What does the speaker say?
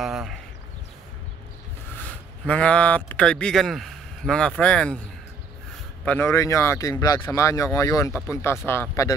Mga kaibigan, mga friend, panoorin nyo ang aking vlog. Samahan nyo ako ngayon papunta sa Padal.